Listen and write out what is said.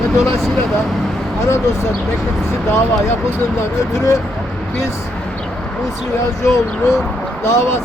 Ve dolayısıyla da ana dosyanın beklentisi dava yapıldığından ötürü biz Muhsin Yazıcıoğlu'nun dava